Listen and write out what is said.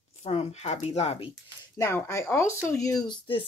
from Hobby Lobby. Now, I also use this.